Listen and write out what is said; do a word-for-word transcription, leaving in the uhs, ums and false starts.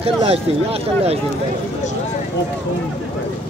Yaqinlashding, yaqinlashding.